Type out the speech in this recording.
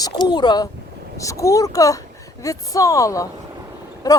Шкура. Шкурка від сала.